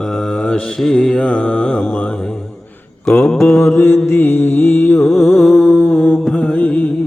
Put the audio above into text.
পাশে আমায় কবর দিও ভাই।